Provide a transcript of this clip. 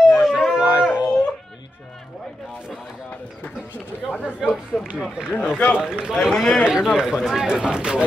It's a fly ball. You're no fun. You're not fun.